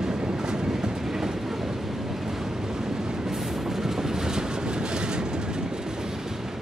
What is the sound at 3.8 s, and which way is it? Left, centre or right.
Train, centre.